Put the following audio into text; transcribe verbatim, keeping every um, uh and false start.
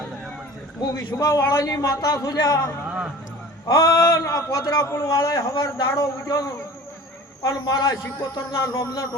હું વિશ્વા વાળાની માતા છું લ્યા. અન આ પોદરાપુર વાળા હવાર દાડો ઉજ્યો અને મારા શિકોતરના નોમના.